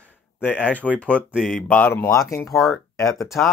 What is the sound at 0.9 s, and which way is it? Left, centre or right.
Speech, centre.